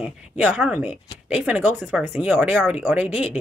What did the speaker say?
Yeah, Hermit. They finna ghost this person. Yeah, or they already, or they did.